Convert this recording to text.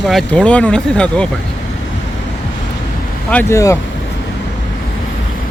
આજ દોડવાનું નથી થતું હો ભાઈ આજ.